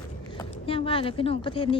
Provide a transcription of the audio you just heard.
อย่างว่าแหละพี่น้องประเทศนี้